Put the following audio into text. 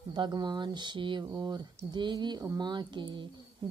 भगवान शिव और देवी उमा के।